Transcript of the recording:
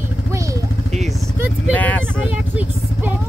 Wait. He's That's bigger than I actually expected.